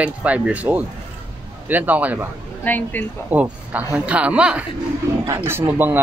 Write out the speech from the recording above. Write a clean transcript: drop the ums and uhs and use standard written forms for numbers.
25 years old. Ilan taon ka na ba? 19 po. Oh, tama-tama. Gusto mo bang